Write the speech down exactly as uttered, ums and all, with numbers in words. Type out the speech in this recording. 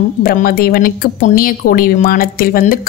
பிரம்மதேவனுக்கு புண்ணிய கோடி விமானத்தில் வந்து.